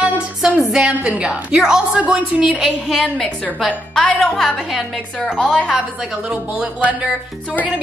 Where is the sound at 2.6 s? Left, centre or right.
Centre.